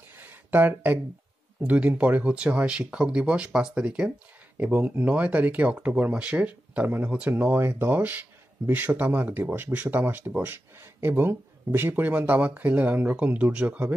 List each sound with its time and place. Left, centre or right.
0.2 s a sound: right
1.6 s speech: right
4.7 s speech: right
7.5 s speech: right
11.9 s speech: right